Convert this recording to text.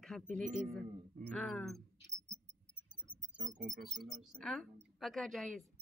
Kapele eza. Ah. Sans compréhension. Ah, pakaja eza.